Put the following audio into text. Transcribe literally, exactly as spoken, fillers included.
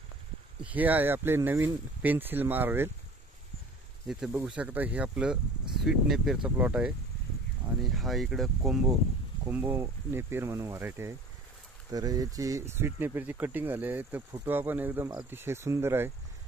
हे आहे आपले नवीन pencil marvel. इथे बघू शकता, हे आपलं स्वीट नेपियरचा प्लॉट आहे आणि हा इकडं कोम्बो कोम्बो नेपियर म्हणून व्हरायटी आहे. तर याची स्वीट नेपियरची कटिंग झाली आहे. तर फोटो आपण एकदम अतिशय सुंदर आहे.